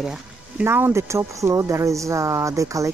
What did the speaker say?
Now on the top floor there is the collection.